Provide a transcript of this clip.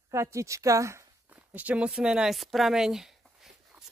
Chatička. Ešte musíme nájsť prameň.